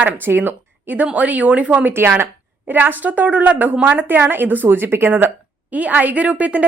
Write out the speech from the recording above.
ചെയ്യുന്നു. ഇതും ഒരു യൂണിഫോമിറ്റിയാണ്. രാഷ്ട്രത്തോടുള്ള ബഹുമാനത്തെയാണ് ഇത് സൂചിപ്പിക്കുന്നത്. ഈ ഐകരൂപ്യത്തിന്റെ